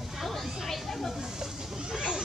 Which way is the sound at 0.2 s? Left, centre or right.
Centre.